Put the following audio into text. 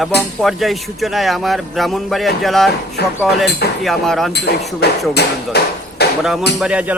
এবং পর্যায় সূচনায় আমার ব্রাহ্মণবাড়িয়া জেলার সকলের প্রতি আমার আন্তরিক শুভেচ্ছা অভিনন্দন। ব্রাহ্মণবাড়িয়া জেলা।